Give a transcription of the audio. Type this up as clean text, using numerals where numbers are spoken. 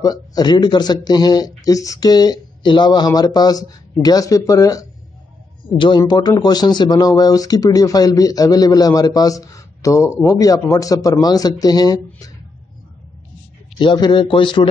Read कर सकते हैं। इसके अलावा हमारे पास गैस पेपर जो इम्पोर्टेंट क्वेश्चन से बना हुआ है उसकी PDF file भी अवेलेबल है हमारे पास, तो वो भी आप व्हाट्सएप पर मांग सकते हैं। या फिर कोई स्टूडेंट।